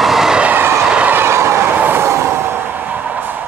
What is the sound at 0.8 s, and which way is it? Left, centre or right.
Train, centre.